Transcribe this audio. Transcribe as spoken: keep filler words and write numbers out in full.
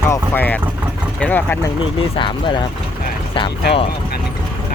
ท่อแฝดเห็นว่าคันหนึ่งมีมีสามด้วยนะครับ ใช่ สามท่อ คันหนึ่ง